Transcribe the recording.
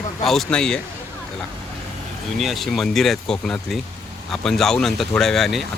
पाऊस नाही आहे. चला, जुनी अशी मंदिर आहेत कोकणातली. आपण जाऊ नंतर थोड्या वेळाने.